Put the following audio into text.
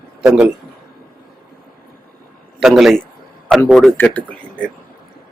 தங்களை அன்போடு கேட்டுக்கொள்கின்றேன்.